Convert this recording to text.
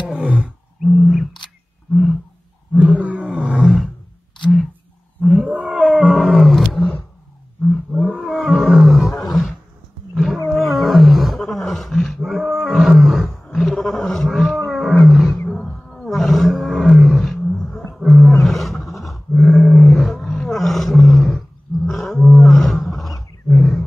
(no speech)